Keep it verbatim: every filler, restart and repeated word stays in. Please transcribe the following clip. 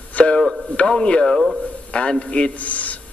So Gongyo and its